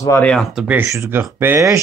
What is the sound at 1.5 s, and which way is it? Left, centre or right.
Speech, right.